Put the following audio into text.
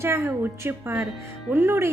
உற்றுப்பார். உன்னுடைய.